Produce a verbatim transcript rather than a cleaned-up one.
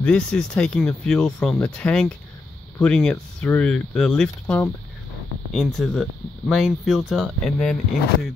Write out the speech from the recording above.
This is taking the fuel from the tank, putting it through the lift pump into the main filter, and then into